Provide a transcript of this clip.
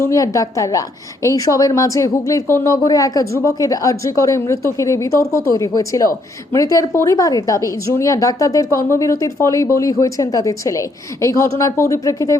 Junior ডাক্তাররা। এই সবের মাঝে হুগলির কোন্নগরে এক যুবকের আরজি করে মৃত্যু ঘিরে বিতর্ক তৈরি হয়েছিল। মৃতের পরিবারের দাবি, জুনিয়র ডাক্তারদের কর্মবিরতির ফলেই বলি হয়েছেন তাদের ছেলে। এই ঘটনার পরিপ্রেক্ষিতে